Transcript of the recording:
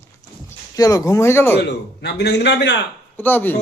কি হলো, ঘুম হয়ে গেল? কি হলো? নামবি না কিন্তু, নামবি না। কোথায় যাবি?